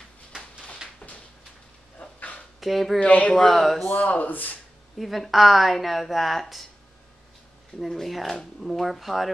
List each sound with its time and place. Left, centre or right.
2.0 s dog: left
2.6 s a woman's voice: centre
3.0 s speech: left
3.3 s a woman's voice: centre
3.9 s speech: left
4.9 s a woman's voice: centre
7.8 s a woman's voice: centre